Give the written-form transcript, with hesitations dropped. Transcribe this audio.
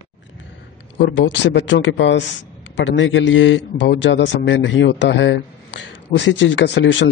और बहुत से बच्चों के पास पढ़ने के लिए बहुत ज़्यादा समय नहीं होता है। उसी चीज़ का सलूशन।